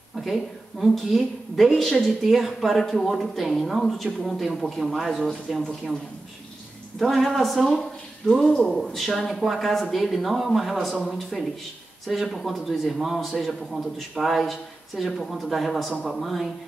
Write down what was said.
Ok? Um que deixa de ter para que o outro tenha, não do tipo um tem um pouquinho mais, o outro tem um pouquinho menos. Então a relação do Shani com a casa dele não é uma relação muito feliz, seja por conta dos irmãos, seja por conta dos pais, seja por conta da relação com a mãe.